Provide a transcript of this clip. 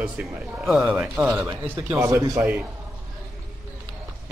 Assim meio. Ora bem, este aqui é um serviço. Pai.